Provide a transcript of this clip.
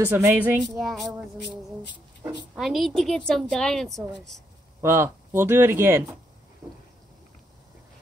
This amazing? Yeah, it was amazing. I need to get some dinosaurs. Well, we'll do it again.